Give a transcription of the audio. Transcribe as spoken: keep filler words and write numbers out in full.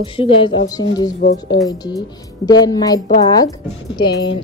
You guys have seen this box already. Then my bag, then.